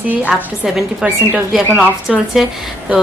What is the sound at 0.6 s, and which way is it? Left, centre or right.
A woman's voice, centre.